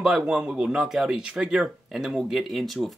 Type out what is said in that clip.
By one, we will knock out each figure, and then we'll get into, of